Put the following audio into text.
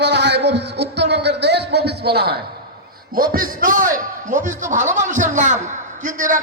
বলা হয়, মফিজ উত্তরবঙ্গের দেশ মফিজ বলা হয়। মফিজ নয়, মফিজ তো ভালো মানুষের নাম, কিন্তু এরা।